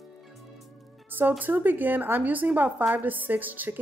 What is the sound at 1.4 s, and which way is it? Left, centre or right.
A woman's voice, right.